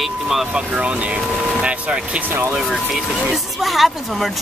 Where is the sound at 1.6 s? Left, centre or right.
Centre.